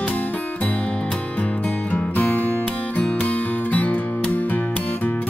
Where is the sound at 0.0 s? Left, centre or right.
Left.